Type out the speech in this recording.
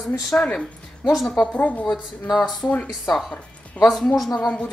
Размешали, можно попробовать на соль и сахар. Возможно, вам будет